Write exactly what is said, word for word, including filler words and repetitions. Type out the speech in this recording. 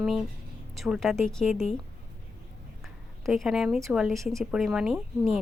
আমি ঝুলটা দেখিয়ে দিই। তো এখানে আমি চুয়াল্লিশ ইঞ্চি পরিমাণই নিয়ে।